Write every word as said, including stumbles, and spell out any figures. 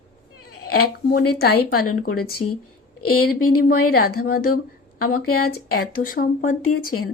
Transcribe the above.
এক মনে তাই পালন করেছি। এর বিনিময়ে রাধামাধব আমাকে আজ এত সম্পদ দিয়েছেন।